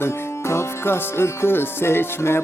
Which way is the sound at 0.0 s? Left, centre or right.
Left.